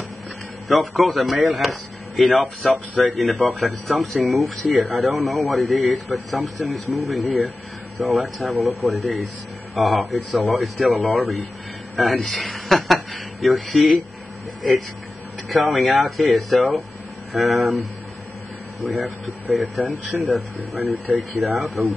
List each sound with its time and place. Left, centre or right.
0.7 s a man's voice: centre
15.5 s a man's voice: centre
18.9 s a man's voice: centre